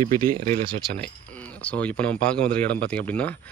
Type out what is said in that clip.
PPT real estate Chennai. So இப்போ நம்ம பார்க்க வந்திருக்க இடம் பார்த்திங்க அப்படின்னா